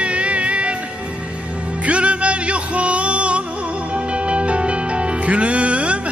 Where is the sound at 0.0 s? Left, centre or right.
Right.